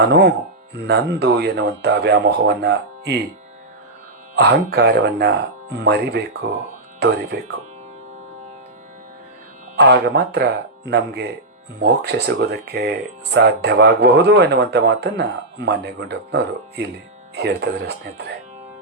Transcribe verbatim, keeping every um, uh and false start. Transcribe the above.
ನಾನು, ನಂದು ಎನ್ನುವಂಥ ವ್ಯಾಮೋಹವನ್ನು, ಈ ಅಹಂಕಾರವನ್ನು ಮರಿಬೇಕು, ತೋರಿಬೇಕು. ಆಗ ಮಾತ್ರ ನಮಗೆ ಮೋಕ್ಷ ಸಿಗೋದಕ್ಕೆ ಸಾಧ್ಯವಾಗಬಹುದು ಎನ್ನುವಂಥ ಮಾತನ್ನು ಮಾನ್ಯ ಗುಂಡಪ್ಪನವರು ಇಲ್ಲಿ ಹೇಳ್ತಿದ್ದಾರೆ ಸ್ನೇಹಿತರೆ.